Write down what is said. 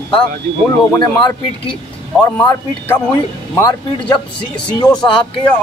था, उन लोगों ने मारपीट की। और मारपीट कब हुई? मारपीट जब सीओ साहब के।